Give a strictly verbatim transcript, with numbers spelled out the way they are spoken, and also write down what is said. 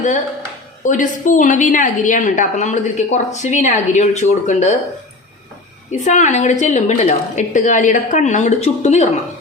ഇത് ഒരു സ്പൂണ് വിനാഗിരിയാണ് കേട്ടോ. അപ്പം നമ്മൾ ഇതിലേക്ക് കുറച്ച് വിനാഗിരി ഒഴിച്ചു കൊടുക്കുന്നുണ്ട്. ഈ സാധനം ഇങ്ങോട്ട് ചെല്ലുമ്പോണ്ടല്ലോ എട്ടുകാലിയുടെ കണ്ണങ്ങോട്ട് ചുട്ടു നീറണം.